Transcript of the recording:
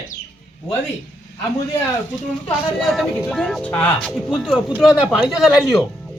ભુવાજી, આ મુદે આ પૂતળું નતું આના લીધે તમે કીધું હતું ને? હા. એ પૂતળો ના પાડી જશે લાલ્યો.